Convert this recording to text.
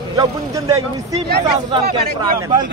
Yow bu ñu jëndee muy 6175 francs nen.